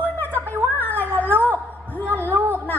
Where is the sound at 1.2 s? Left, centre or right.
Right.